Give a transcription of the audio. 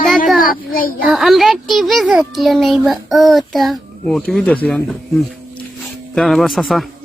দাদা, আমরা টিভি দেখলো নাই বা, ও তা। ও, টিভিত আছে জানি। তা আবার চাচা।